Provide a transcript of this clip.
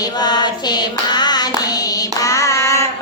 છે માને બાપ.